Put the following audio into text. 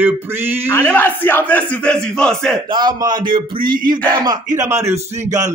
Dey pray. I never see am face to face before sef. That man dey pray. If that man dey swing am.